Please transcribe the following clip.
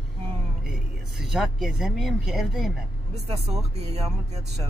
Sıcak gezemeyeyim ki, evdeyim hep. Biz de soğuk diye, yağmur diye dışarı.